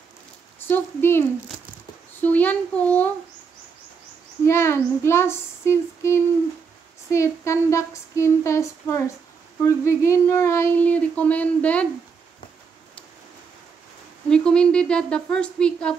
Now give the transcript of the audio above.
Soft din. So, yan po. Yan. Glass skin set. Conduct skin test first. For beginner, highly recommended. Recommended that the first week of